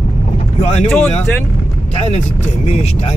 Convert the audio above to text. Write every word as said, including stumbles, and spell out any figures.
يعانون. تونتن. تعاني التهميش، تعاني.